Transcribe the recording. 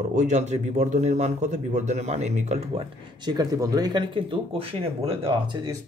ওই যন্ত্রের বিবর্ধনের মান কত? বিবর্ধনের মান M equal to what? শিক্ষার্থী বন্ধুরা, এখানে কিন্তু কোশ্চেনে বলে দেওয়া আছে যে